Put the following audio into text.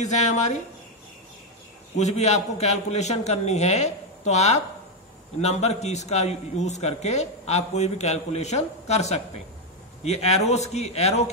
है हमारी। कुछ भी आपको कैलकुलेशन करनी है तो आप नंबर कीज का यूज करके आप कोई भी कैलकुलेशन कर सकते हैं। ये एरो की।